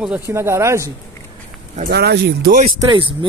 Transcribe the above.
Estamos aqui na garagem 236.